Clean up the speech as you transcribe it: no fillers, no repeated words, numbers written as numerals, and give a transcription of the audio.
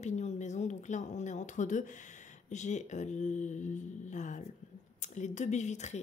Pignon de maison, donc là on est entre deux. J'ai les deux baies vitrées.